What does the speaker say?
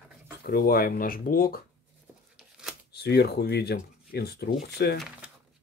Открываем наш блок. Сверху видим инструкция.